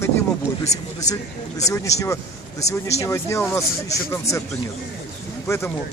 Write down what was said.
Необходимо будет. До сегодняшнего дня у нас еще концепта нет. Поэтому.